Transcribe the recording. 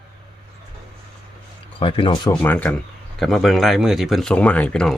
ขอให้พี่น้องโชคหมานกันกลับมาเบิ่งลายมือที่เพิ่นส่งมาให้พี่น้อง